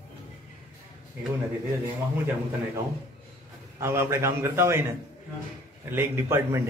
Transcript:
એવું નથી તેજસ, એમાં શું છે હું તને કહું, હવે આપણે કામ કરતા હોય ને એટલે એક ડિપાર્ટમેન્ટ.